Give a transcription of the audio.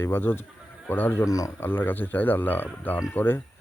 ইবাদত করার জন্য আল্লাহর কাছে চাইলে আল্লাহ দান করে।